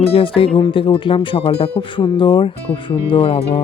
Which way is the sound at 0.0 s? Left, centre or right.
Left.